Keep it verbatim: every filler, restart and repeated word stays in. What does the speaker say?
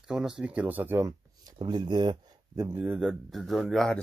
Ska ha någon så mycket då så att jag, det blir lite, det blir, det, det, jag hade.